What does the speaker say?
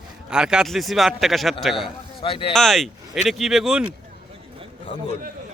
আর কাতলি সিম 8 টাকা 7 টাকা। ভাই, এটা কি বেগুন?